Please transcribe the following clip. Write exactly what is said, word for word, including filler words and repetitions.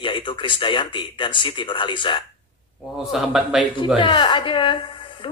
Yaitu Krisdayanti dan Siti Nurhaliza. Wow, sahabat baik tuh guys. Kita ada.